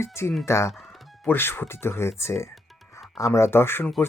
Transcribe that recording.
চিন্তা পরিস্ফুটিত হয়েছে। আমরা দর্শন করছি।